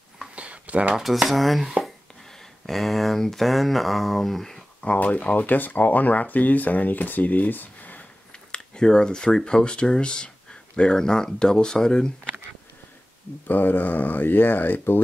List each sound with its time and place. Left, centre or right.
0.4 s a sound: right
0.9 s speech: centre
4.8 s speech: left
8.5 s speech: centre
13.5 s speech: left